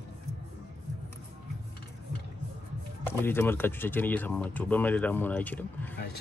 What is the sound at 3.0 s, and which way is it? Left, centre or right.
Speech, centre.